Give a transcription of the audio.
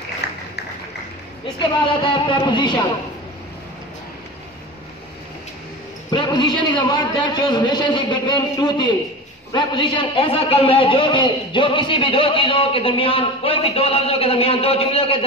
इसके बाद आता है preposition. Preposition is a word that shows relationship between two things. Preposition ऐसा कलमा है जो किसी भी दो चीजों के दरमियान, कोई भी दो लफ्जों के दरमियान, दो जुमलों के।